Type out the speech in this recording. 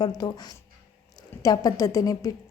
करतो त्या पद्धतीने पीठ.